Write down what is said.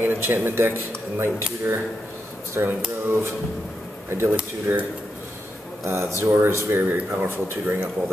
An enchantment deck, Enlightened Tutor, Sterling Grove, Idyllic Tutor. Zora is very, very powerful, tutoring up all the